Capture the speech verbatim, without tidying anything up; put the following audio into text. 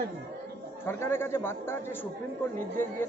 সরকারের কাছে বার্তা যে সুপ্রিম কোর্ট নির্দেশ দিয়ে।